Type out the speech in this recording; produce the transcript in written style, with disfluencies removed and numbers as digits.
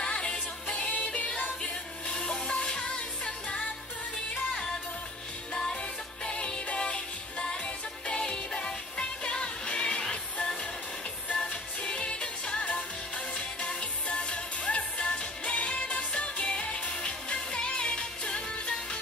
말해줘 baby love you. 오빠 항상 나뿐이라고 말해줘 baby, 말해줘 baby. 내 곁에 있어줘 있어줘 지금처럼 언제나 있어줘 있어줘 내 맘속에 항상 내가.